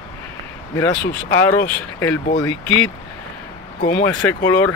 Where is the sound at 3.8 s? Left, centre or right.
Left.